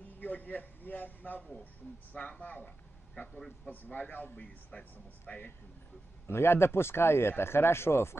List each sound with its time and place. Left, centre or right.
0.2 s a man's voice: left
2.1 s a man's voice: left
6.2 s speech: left